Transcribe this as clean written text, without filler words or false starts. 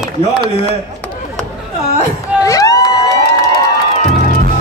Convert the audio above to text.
Ja ali ne? Ja.